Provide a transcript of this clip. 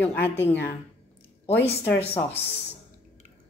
Yung ating oyster sauce.